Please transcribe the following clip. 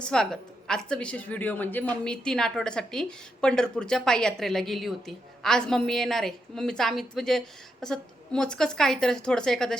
स्वागत. आजचं विशेष व्हिडिओ म्हणजे मम्मी 3 आठवड्यासाठी पंढरपूरच्या पाययात्रेला गेली होती. आज मम्मी येणार आहे. मम्मीचं आम्ही म्हणजे असं मोजकंच काहीतरी थोडंसं एखादं.